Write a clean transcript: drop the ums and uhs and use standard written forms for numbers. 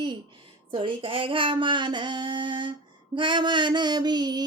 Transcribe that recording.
चोळी काय घामान घामान.